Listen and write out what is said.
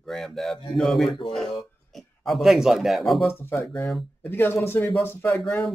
Graham dabs. You know what I mean? Things like that. I'll bust a fat gram. If you guys want to see me bust a fat gram,